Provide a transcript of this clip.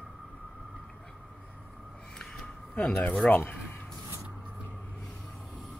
And there we're on.